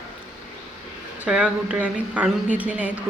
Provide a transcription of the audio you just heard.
सगळ्या गुठळ्या मी काढून घेतलेल्या आहेत.